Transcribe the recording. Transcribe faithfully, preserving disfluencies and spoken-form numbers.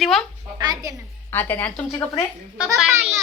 शिवम? आत्याने. आणि तुमचे कपडे? पप्पानी.